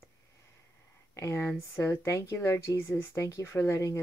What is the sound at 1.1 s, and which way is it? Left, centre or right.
A woman's voice, left.